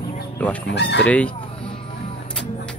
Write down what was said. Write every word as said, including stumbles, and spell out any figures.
Eu acho que eu mostrei.